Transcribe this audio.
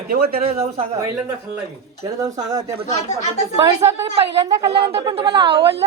तेव्हा त्यांना जाऊन सांगा. पहिल्यांदा खाल्ला मी. त्यांना जाऊन सांगा, त्याबद्दल अजून पाठवून देतो. पण सर, तरी पहिल्यांदा खाल्ल्यानंतर पण तुम्हाला आवडलं.